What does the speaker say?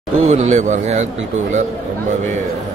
Two வீலர்லேயே பாருங்கள், electric two wheeler ரொம்பவே.